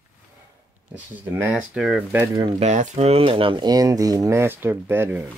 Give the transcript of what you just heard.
This is the master bedroom bathroom, and I'm in the master bedroom.